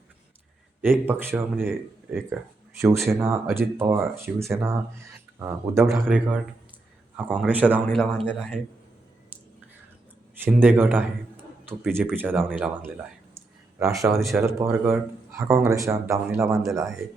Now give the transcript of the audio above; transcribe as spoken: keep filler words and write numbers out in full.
एक पक्ष म्हणजे एक शिवसेना अजित पवार, शिवसेना उद्धव ठाकरे गट हा काँग्रेसच्या दावणीला बांधलेला आहे. शिंदे गट आहे तो बी जे पीच्या दावणीला बांधलेला आहे. राष्ट्रवादी शरद पवार गट हा काँग्रेसच्या दावणीला बांधलेला आहे.